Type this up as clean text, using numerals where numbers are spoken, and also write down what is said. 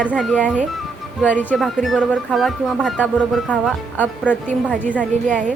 झाली आहे. ज्वारीची भाकरीबरोबर खावा किंवा भाताबरोबर खावा, अप्रतिम भाजी झालेली आहे.